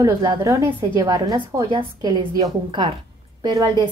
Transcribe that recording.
Los ladrones se llevaron las joyas que les dio Junkar, pero al día